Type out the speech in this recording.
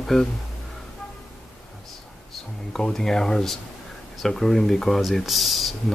Some encoding errors is occurring because it's